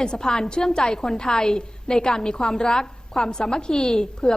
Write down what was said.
เป็นสะพานเชื่อมใจคนไทยในการมีความรักความสามัคคีเพื่อ